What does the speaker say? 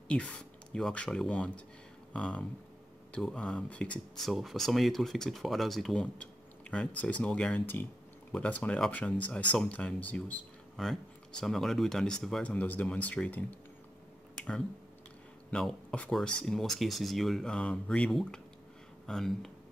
If you actually want to fix it. So for some of you it will fix it, for others it won't, right? So it's no guarantee, but that's one of the options I sometimes use. All right, so I'm not going to do it on this device, I'm just demonstrating. All right. Now, of course, in most cases you'll reboot and